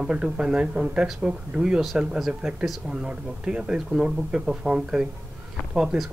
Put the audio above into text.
Example 2.9 from text book, do yourself as a practice on notebook. ठीक है, फिर इसको नोटबुक पे परफॉर्म करें। तो आपने इसको।